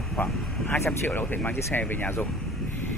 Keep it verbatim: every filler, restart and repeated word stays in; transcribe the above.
Khoảng hai trăm triệu là có thể mang chiếc xe về nhà rồi.